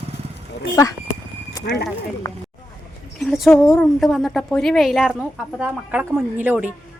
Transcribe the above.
ഞങ്ങൾ ചോറുണ്ട് വന്നിട്ടപ്പോൾ ഒരു വെയിലായിരുന്നു. അപ്പോൾ ദാ മക്കളൊക്കെ മുന്നിലോടി.